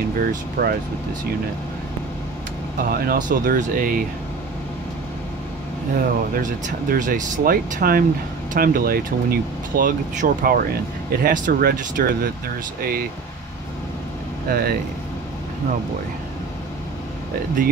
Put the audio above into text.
And very surprised with this unit. And also there's a slight time delay to when you plug ShorePower in. It has to register that there's a oh boy, the